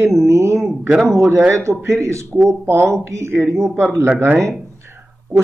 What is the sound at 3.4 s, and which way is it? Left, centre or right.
Speech, centre.